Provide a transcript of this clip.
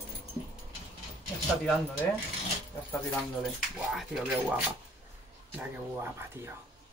Ya está tirándole, ¿eh? Ya está tirándole. Buah, tío, qué guapa. Mira qué guapa, tío.